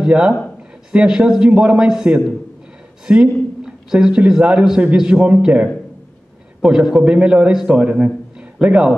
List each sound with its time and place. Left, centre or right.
0.0 s a man's voice: centre
3.1 s a man's voice: centre
8.4 s a sound: centre